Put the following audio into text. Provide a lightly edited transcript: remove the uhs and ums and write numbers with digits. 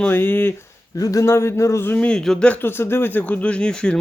І люди навіть не розуміють. От дехто це дивиться як художній фільм.